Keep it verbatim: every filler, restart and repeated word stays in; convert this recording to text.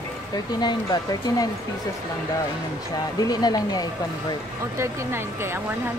thirty-nine ba? thirty-nine pesos lang daw ingon siya. Dili na lang niya i-convert. O thirty-nine kay ang one hundred.